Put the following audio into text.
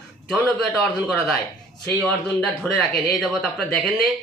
জনপ্রিয়তা অর্জন করা যায়, সেই অর্জনটা ধরে রাখেন। এই যাবৎ আপনারা দেখেননি।